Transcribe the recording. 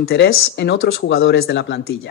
Interés en otros jugadores de la plantilla.